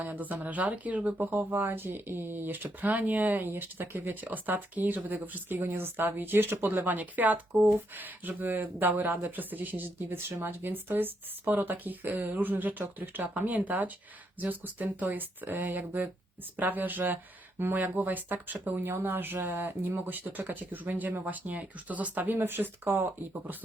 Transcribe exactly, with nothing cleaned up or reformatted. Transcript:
Do zamrażarki, żeby pochować i, i jeszcze pranie, i jeszcze takie, wiecie, ostatki, żeby tego wszystkiego nie zostawić, jeszcze podlewanie kwiatków, żeby dały radę przez te dziesięć dni wytrzymać, więc to jest sporo takich y, różnych rzeczy, o których trzeba pamiętać. W związku z tym to jest y, jakby sprawia, że moja głowa jest tak przepełniona, że nie mogę się doczekać, jak już będziemy właśnie, jak już to zostawimy wszystko i po prostu.